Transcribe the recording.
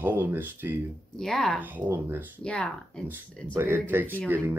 Wholeness to you. Yeah. Wholeness. Yeah. It's but it takes getting.